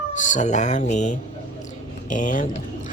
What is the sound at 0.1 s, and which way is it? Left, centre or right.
Speech, left.